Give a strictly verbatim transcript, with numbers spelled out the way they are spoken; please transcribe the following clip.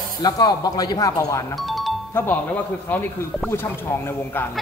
แล้วก็บล็อกร้อยยี่สิบห้าประวานนะ ถ้าบอกเลยว่าคือเขานี่คือผู้ช่ำชองในวงการเลย